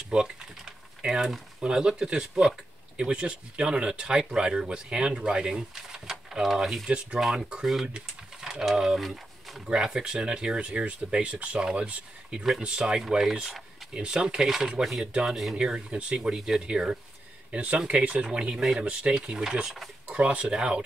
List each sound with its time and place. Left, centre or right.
0.1 s typing: centre
1.6 s speech: centre
6.9 s speech: centre
7.2 s speech: centre
15.5 s speech: centre
17.5 s speech: right